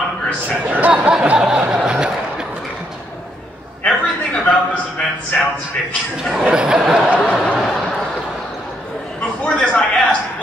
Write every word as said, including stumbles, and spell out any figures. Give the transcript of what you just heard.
Congress Center. Everything about this event sounds fake. Before this, I asked,